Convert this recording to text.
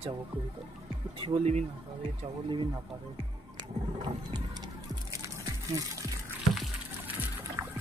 Jabo koile toh uthibole bi napare, jabole bi napare.